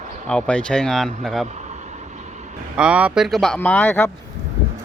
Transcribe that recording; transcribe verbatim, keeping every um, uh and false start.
เอาไปใช้งานนะครับ อ่าเป็นกระบะไม้ครับ